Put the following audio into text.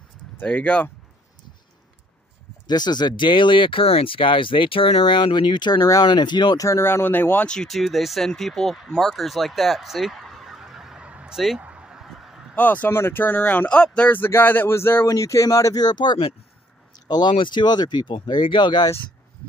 There you go. This is a daily occurrence, guys. They turn around when you turn around, and if you don't turn around when they want you to, they send people markers like that. See? See? Oh, so I'm going to turn around. Oh, there's the guy that was there when you came out of your apartment, along with two other people. There you go, guys.